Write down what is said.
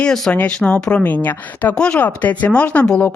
Сонячного проміння. Також у аптеці можна було